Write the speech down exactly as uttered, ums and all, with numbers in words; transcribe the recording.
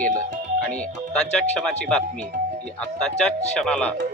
गेलं आणि आत्ताच्या क्षणाची बातमी ही आत्ताच्या क्षणाला.